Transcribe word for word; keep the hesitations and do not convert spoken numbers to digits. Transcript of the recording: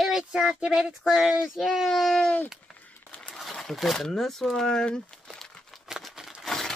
It's soft, I bet it's closed. Yay! Let's open this one.